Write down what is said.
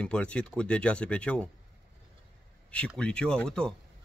Împărțit cu DGASPC-ul? Și cu Liceu Auto?